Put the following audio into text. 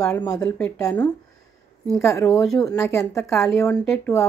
వాళ్ళు మొదలు పెట్టాను. ఇంకా రోజు నాకు ఎంత ఖాళీ ఉంటే 2.